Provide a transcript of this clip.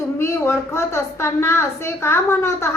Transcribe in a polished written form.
तुम्ही ओळखत असताना असे का म्हणत आहात?